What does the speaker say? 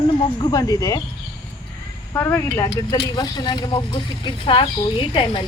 ಒಂದು ಮೊಗ್ಗು ಬಂದಿದೆ, ಪರವಾಗಿಲ್ಲ. ಗಿಡದಲ್ಲಿ ಈ ವರ್ಷ ನನಗೆ ಮೊಗ್ಗು ಸಿಕ್ಕಿದ್ದು ಸಾಕು ಈ ಟೈಮಲ್ಲಿ.